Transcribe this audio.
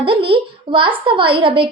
ವಾಸ್ತವ ಇರಬೇಕು.